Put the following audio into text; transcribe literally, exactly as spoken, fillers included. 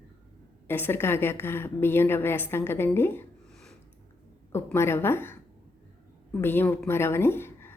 ఎసరు కాగాక బియ్యం రవ్వ వేస్తాం కదండి, ఉప్మా రవ్వ, బియ్యం ఉప్మా రవ్వని.